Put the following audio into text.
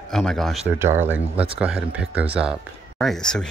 Oh my gosh, they're darling. Let's go ahead and pick those up. All right, so